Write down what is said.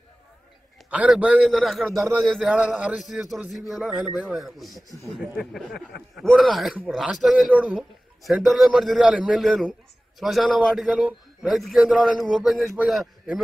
ఆయనకు భయం ఏంటంటే అక్కడ ధర్నా చేస్తే ఏడ అరెస్ట్ చేస్తారు సిబిఐలో, ఆయన భయం ఆయనకు. కూడా రాష్ట్రం వెళ్ళోడు సెంటర్లో మరి తిరగాలి. ఎమ్మెల్యేలు శ్మశాన వాటికలు, రైతు కేంద్రాలన్నీ ఓపెన్ చేసిపోయా.